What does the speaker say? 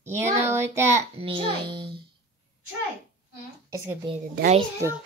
You know what that means. It's gonna be the dice thing.